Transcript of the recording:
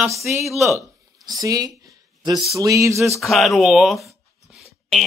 See, look. See, the sleeves is cut off.